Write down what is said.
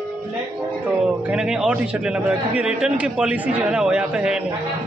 तो कहीं ना कहीं और टी शर्ट लेना पड़ेगा, क्योंकि रिटर्न की पॉलिसी जो है ना वो यहाँ पे है नहीं।